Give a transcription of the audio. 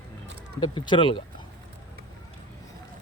అంటే పిక్చరల్గా.